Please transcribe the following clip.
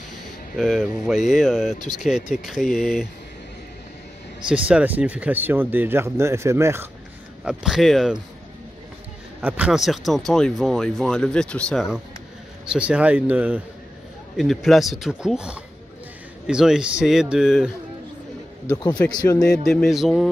Vous voyez tout ce qui a été créé. C'est ça la signification des jardins éphémères. Après un certain temps, ils vont enlever tout ça, hein. Ce sera une place tout court. Ils ont essayé de confectionner des maisons.